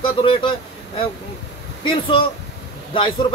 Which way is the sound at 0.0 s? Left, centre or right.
Centre.